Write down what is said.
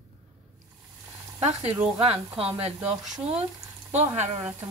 وقتی روغن کامل داغ شد، با حرارت.